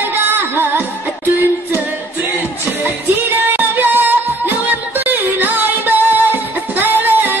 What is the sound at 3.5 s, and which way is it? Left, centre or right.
Music, right.